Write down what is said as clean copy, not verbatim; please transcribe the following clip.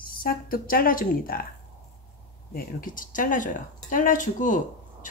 싹둑 잘라줍니다. 네, 이렇게 잘라줘요. 잘라주고.